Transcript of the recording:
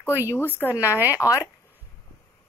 को यूज़ करना है और।